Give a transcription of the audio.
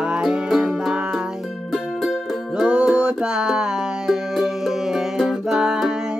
By and by, Lord, by and by.